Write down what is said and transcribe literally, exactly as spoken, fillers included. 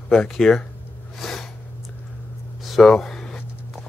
Back here. So.